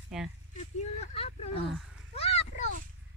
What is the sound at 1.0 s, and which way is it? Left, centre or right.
Speech, centre.